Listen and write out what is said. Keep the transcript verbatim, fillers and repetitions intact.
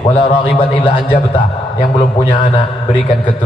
Wala raghiban illa anjabtah. Yang belum punya anak, berikan keturunan.